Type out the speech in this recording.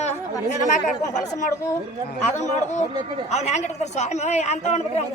ಹೆಣ್ಮಕ್ಳು ಹಾಕೊಂಡು ಹೊಲಸು ಮಾಡುದು, ಅದನ್ನ ಮಾಡುದು. ಅವ್ನ ಹೆಂಗ್ ಇಟ್ಕೊತಾರೆ ಸ್ವಾಮಿ ಅಂತ ಅನ್ಬೇಕ್ರಿ.